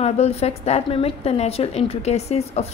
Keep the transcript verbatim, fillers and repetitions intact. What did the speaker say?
Marble effects that mimic the natural intricacies of.